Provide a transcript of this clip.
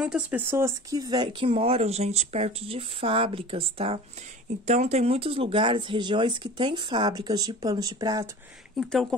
Muitas pessoas que moram, gente, perto de fábricas, tá? Então, tem muitos lugares, regiões que tem fábricas de panos de prato. Então,